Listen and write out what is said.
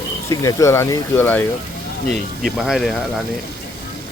Signature ร้านนี้คืออะไรครับนี่หยิบมาให้เลยฮะร้านนี้